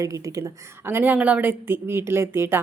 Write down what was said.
കഴുകിയിട്ടിരിക്കുന്നത്. അങ്ങനെ ഞങ്ങളവിടെ എത്തി, വീട്ടിലെത്തിയിട്ടാ.